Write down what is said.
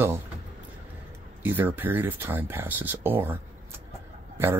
Either a period of time passes or battery.